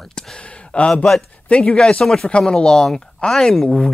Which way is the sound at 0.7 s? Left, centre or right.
Left.